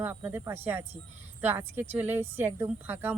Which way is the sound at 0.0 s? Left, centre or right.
Centre.